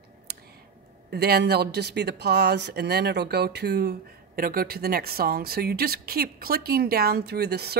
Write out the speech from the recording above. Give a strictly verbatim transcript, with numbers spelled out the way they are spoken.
Then there'll just be the pause, and then it'll go to it'll go to the next song. So you just keep clicking down through the circle.